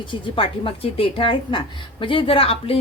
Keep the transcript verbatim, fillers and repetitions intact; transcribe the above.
जी पाठीमागची देठं आहेत ना, म्हणजे जरा आपली.